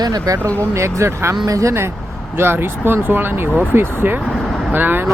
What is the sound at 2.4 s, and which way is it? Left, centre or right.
Speech, right.